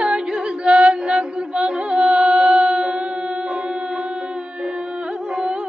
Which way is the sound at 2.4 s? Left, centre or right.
Centre.